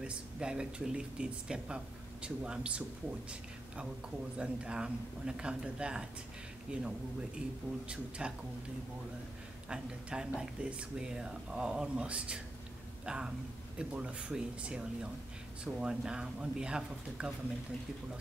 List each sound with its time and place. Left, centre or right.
0.0 s speech: centre
8.2 s speech: centre
9.7 s speech: centre